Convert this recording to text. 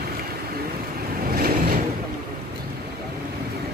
(no speech)